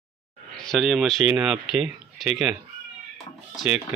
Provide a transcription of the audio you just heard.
Sir ये machine है आपकी, ठीक है, चेक।